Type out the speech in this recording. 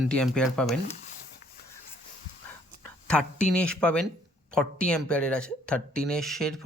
20 ampere পাবেন। 13S পাবেন, 40 অ্যাম্পিয়ারের আছে। 13S-এর।